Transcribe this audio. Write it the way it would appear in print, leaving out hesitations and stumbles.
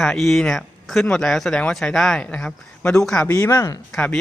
ขา E เนี่ยขึ้นหมดแล้วแสดงว่าใช้ได้นะครับ มาดูขา B มั่งขา B